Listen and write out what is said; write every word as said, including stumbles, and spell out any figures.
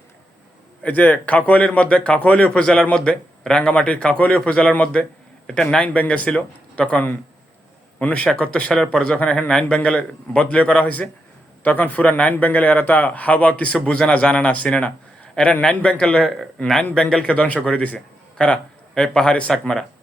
এই যে কাকোয়ালির মধ্যে, কাকোয়ালি উপজেলার মধ্যে, রাঙ্গামাটির কাকোয়ালি উপজেলার মধ্যে এটা নাইন বেঙ্গল ছিল। তখন উনিশশো একাত্তর সালের পর যখন এখানে নাইন বেঙ্গলে বদলি করা হয়েছে, তখন পুরো নাইন বেঙ্গলে এরা তা হাওয়া কিছু বুঝে না, জানে না, চিনে না। এরা নাইন বেঙ্গল নাইন বেঙ্গলকে ধ্বংস করে দিছে। কারা? এই পাহাড়ি চাকমারা।